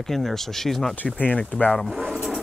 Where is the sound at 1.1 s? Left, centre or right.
Left.